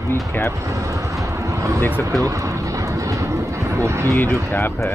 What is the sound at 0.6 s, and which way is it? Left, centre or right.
Vehicle, right.